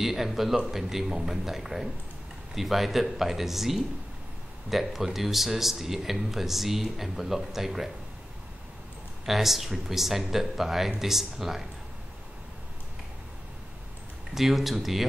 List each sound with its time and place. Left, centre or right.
0.0 s speech: centre
9.2 s speech: centre
14.3 s speech: centre